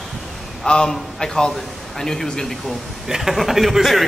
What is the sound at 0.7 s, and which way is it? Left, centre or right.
Speech, left.